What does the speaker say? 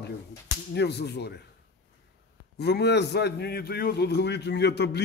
Блин, не в зазоре. ВМС заднюю не дает, он говорит, у меня таблица.